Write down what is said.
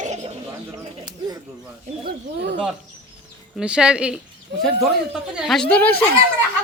মিশার এই হাঁস ধর হয়েছে।